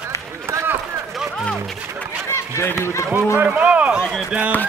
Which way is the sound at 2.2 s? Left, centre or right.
Left.